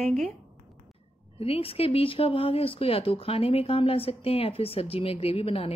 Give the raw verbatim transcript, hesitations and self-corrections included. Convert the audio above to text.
Rings के बीच का भाग है उसको या तो खाने में काम ला सकते हैं या फिर सब्जी में ग्रेवी बनाने।